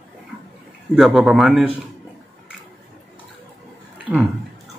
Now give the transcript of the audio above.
Tidak berapa manis.